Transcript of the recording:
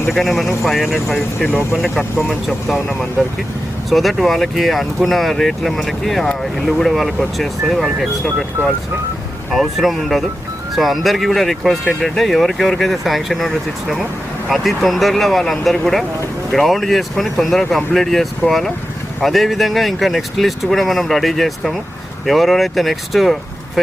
అందుకనే మనం 500 550 లోపలనే కట్టుకోమని చెప్తా ఉన్నాం అందరికీ. సో that వాళ్ళకి అనుకున్న రేట్లో మనకి ఆ ఇల్లు కూడా వాళ్ళకి వచ్చేస్తుంది, వాళ్ళకి ఎక్స్ట్రా పెట్టుకోవాల్సిన అవసరం ఉండదు. సో అందరికీ కూడా రిక్వెస్ట్ ఏంటంటే, ఎవరికెవరికైతే శాంక్షన్ ఆర్డర్స్ ఇచ్చినామో అతి తొందరలో వాళ్ళందరూ కూడా గ్రౌండ్ చేసుకొని తొందరగా కంప్లీట్ చేసుకోవాలా. అదేవిధంగా ఇంకా నెక్స్ట్ లిస్ట్ కూడా మనం రెడీ చేస్తాము. ఎవరెవరైతే నెక్స్ట్.